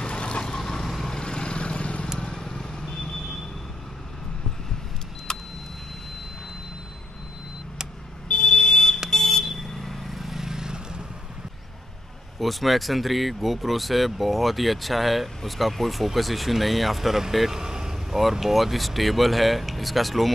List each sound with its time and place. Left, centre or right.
0.0 s vehicle: left
0.7 s vehicle: centre; by 2.0 s left
2.3 s vehicle: left
5.3 s vehicle: left
8.3 s vehicle: left
8.5 s car alarm: centre
9.1 s vehicle: centre
10.4 s vehicle: right
12.4 s speech: centre
17.6 s vehicle: centre
18.3 s speech: centre